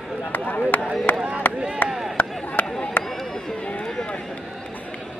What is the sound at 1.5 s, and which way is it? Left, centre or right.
Chop, right.